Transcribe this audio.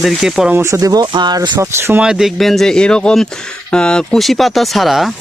পরামর্শ দেব। আর সব সময় দেখবেন যে এরকম কুশি পাতা ছাড়া।